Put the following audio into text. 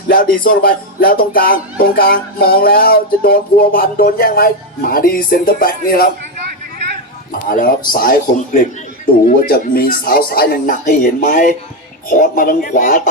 แล้วดีโซ่ลงไปแล้วตรงกลางตรงกลางมองแล้วจะโดนพัวพันโดนแย่งไหมหมาดีเซ็นเตอร์แบ็กนี่ครับ มาแล้วครับสายคมกริบดูว่าจะมีสาวสายหนักๆให้เห็นไหมคอร์สมาทางขวา